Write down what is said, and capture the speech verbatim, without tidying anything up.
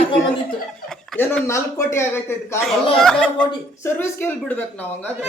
ಬಂದಿತ್ತು. ಏನೊಂದ್ ನಾಲ್ಕು ಕೋಟಿ ಆಗೈತೆ ಇದು ಕಾರ್. ಅಲ್ಲ, ಹದಿನಾರು ಕೋಟಿ. ಸರ್ವಿಸ್ ಎಲ್ಲಿ ಬಿಡ್ಬೇಕು ನಾವ್ ಹಂಗಾದ್ರೆ?